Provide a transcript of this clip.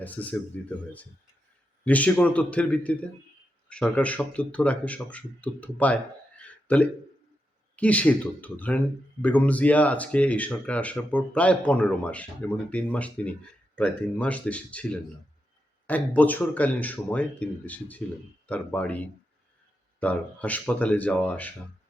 SSF দিতে হয়েছে? নিশ্চয়ই কোনো তথ্যের ভিত্তিতে। সরকার সব তথ্য রাখে, সব তথ্য পায়। তাহলে কি সেই তথ্য? ধরেন বেগম জিয়া আজকে এই সরকার আসার পর প্রায় 15 মাস, এর মধ্যে 3 মাস তিনি প্রায় 3 মাস দেশে ছিলেন না। এক বছরকালীন সময়ে তিনি দেশে ছিলেন। তার বাড়ি, তার হাসপাতালে যাওয়া আসা।